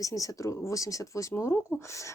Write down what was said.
1988 року.